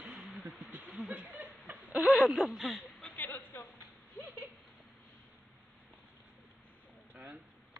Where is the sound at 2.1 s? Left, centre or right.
Centre.